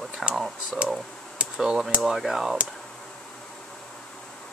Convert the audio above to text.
Account, so if it'll let me log out.